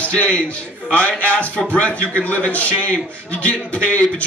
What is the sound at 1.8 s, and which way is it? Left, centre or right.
A man's voice, left.